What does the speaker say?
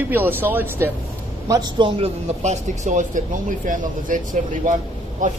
Tubular side step, much stronger than the plastic side step normally found on the Z71. I